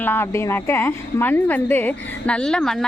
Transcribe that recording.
அப்படின்னாக்க மண் வந்து நல்ல மண்ணாக.